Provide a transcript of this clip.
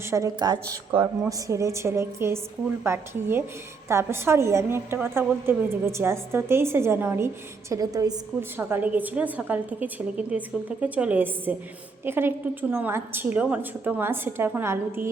সংসারে কাজকর্ম সেরে ছেলেকে স্কুল পাঠিয়ে তারপর, সরি আমি একটা কথা বলতে ভুলে গেছি, আজ তো 23শে জানুয়ারি, ছেলে তো স্কুল সকালে গেছিলো, সকাল থেকে ছেলে কিন্তু স্কুল থেকে চলে এসছে। এখানে একটু চুনো মাছ ছিল, মানে ছোটো মাছ, সেটা এখন আলু দিয়ে।